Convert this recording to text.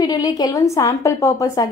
ವಿಡಿಯೋಲಿ ಕೆಲವೊಂದು sample purpose ಆಗಿ.